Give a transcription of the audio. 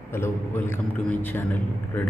Hello, welcome to my channel.